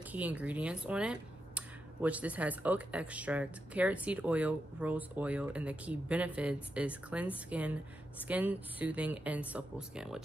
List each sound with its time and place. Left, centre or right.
0.1 s speech: centre